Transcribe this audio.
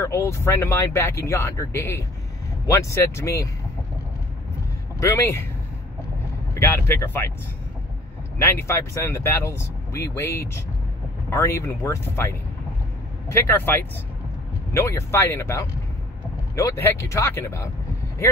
Old friend of mine back in yonder day once said to me, Boomie, we gotta pick our fights. 95% of the battles we wage aren't even worth fighting. Pick our fights, know what you're fighting about, know what the heck you're talking about.